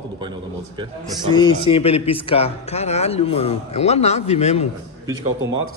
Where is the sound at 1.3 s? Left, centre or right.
Centre.